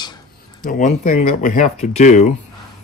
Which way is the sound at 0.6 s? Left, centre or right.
Left.